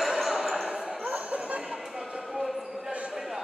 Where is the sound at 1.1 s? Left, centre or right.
Right.